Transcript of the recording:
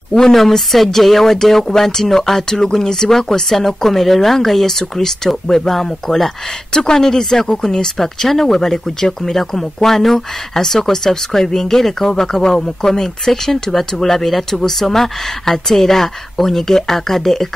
Wuno omusajja eyawaddeyo okuba nti no atulugunyizibwa kw'ossa n'okukomererwa nga Yesu Kristo bwe baamukola. Tukwanirizaako ku Newspark Channel, webale kujja kumirako mukwano. Asooka osubscribing, erekawo obubaka bwawo mu comment section, tuba tubulaba era tubusoma, ate era onyige akade.